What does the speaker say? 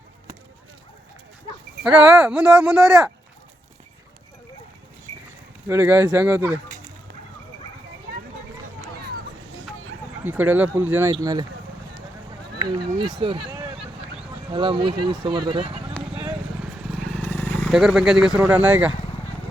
ಅಕ್ಕ, ಮುಂದೆ ಹೋಗಿ, ಮುಂದೆ ಹೋಗ್ರಿ. ನೋಡಿ ಗಾಯ್ಸ್, ಹೆಂಗಾಗ್ತದೆ. ಈ ಕಡೆ ಎಲ್ಲ ಫುಲ್ ಜನ ಐತೆ ಮೇಲೆ. ಮುಗಿಸ್ತವ್ರಿ ಎಲ್ಲ, ಮುಗಿಸಿ ಮುಗಿಸ್ಕೊಂಬರ್ತಾರೆ. ಟಗರ್ ಬೆಂಕಿ ಹೆಸರು ನೋಡಿ ಅಣ್ಣ ಈಗ.